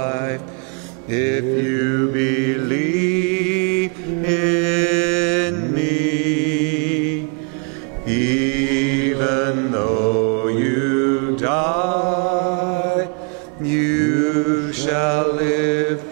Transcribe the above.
If you believe in me, even though you die, you shall live.